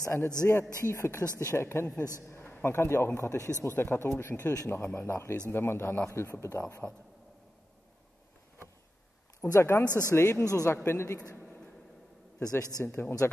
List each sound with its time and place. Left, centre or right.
0.0 s a man's voice: left
3.2 s a man's voice: left
3.6 s a man's voice: left
9.4 s a man's voice: left
9.8 s speech: right
10.1 s a man's voice: left
10.5 s a man's voice: left
10.8 s a man's voice: left
12.4 s speech: right
13.2 s a man's voice: left